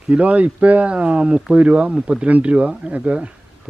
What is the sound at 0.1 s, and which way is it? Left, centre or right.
A man's voice, right.